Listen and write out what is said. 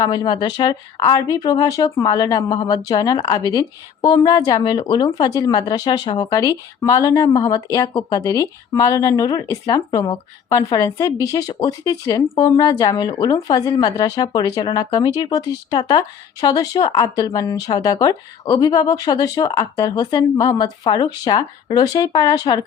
কামিল মাদ্রাসার আরবি প্রভাষক মাওলানা মোহাম্মদ জয়নাল আবেদিন, পোমরা জামিউল উলুম ফাজিল মাদ্রাসার সহকারী মাওলানা মোহাম্মদ ইয়াকুব কাদেরী, মাওলানা নুরুল ইসলাম প্রমুখ। কনফারেন্সে বিশেষ অতিথি ছিলেন পোমরা জামিউল উলুম ফাজিল মাদ্রাসা পরিচালনা কমিটির প্রতিষ্ঠাতা সদস্য আব্দুল মান্নান সওদাগর, অভিভাবক সদস্য আক্তার হোসেন, মোহাম্মদ ফারুক শাহ, রোসাইপাড়া।